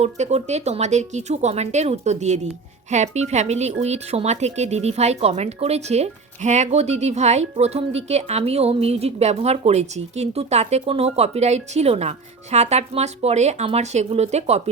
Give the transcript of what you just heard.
করতে করতে তোমাদের কিছু কমেন্টের উত্তর দিয়ে দিই। Happy family with Soma থেকে দিদিভাই কমেন্ট করেছে, হ্যাঁ গো দিদিভাই, প্রথম দিকে আমিও মিউজিক ব্যবহার করেছি, কিন্তু তাতে কোনো কপিরাইট ছিল না। 7-8 মাস পরে আমার সেগুলোতে কপি।